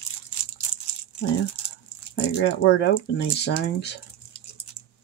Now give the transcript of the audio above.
Well, figure out where to open these things.